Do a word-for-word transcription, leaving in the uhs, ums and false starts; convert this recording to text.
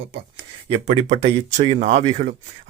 அப்பா. எப்படிப்பட்ட இச்சையின் ஆவிகளும்.